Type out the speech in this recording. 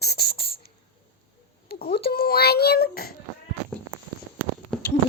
Good morning.